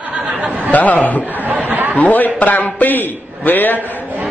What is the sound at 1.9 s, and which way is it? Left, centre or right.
A man's voice, left.